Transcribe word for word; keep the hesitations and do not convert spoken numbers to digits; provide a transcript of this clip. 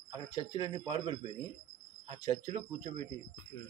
అక్కడ చర్చిలన్నీ పాడుపడిపోయినాయి. ఆ చర్చిలో కూర్చోబెట్టి.